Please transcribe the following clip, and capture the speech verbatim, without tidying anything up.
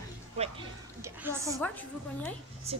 Ouais. Tu veux qu'on voit? Tu veux qu'on y aille? C'est